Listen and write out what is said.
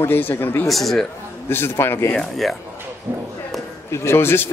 More days are going to be here? This is it. This is the final game? Yeah. So is this